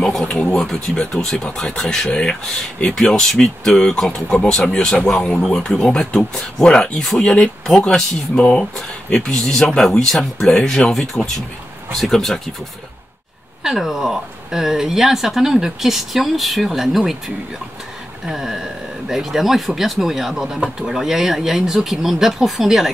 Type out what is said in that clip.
Quand on loue un petit bateau, c'est pas très très cher. Et puis ensuite, quand on commence à mieux savoir, on loue un plus grand bateau. Voilà, il faut y aller progressivement, et puis se disant, bah oui, ça me plaît, j'ai envie de continuer. C'est comme ça qu'il faut faire. Alors, il y a un certain nombre de questions sur la nourriture. Évidemment, il faut bien se nourrir à bord d'un bateau. Alors, il y a Enzo qui demande d'approfondir la